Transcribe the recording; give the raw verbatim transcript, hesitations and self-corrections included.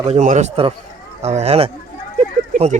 આ બાજુ મરસ તરફ આવે હે ને? શું થયું?